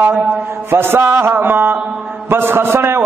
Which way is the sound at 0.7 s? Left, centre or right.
Right.